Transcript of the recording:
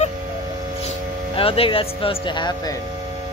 I don't think that's supposed to happen.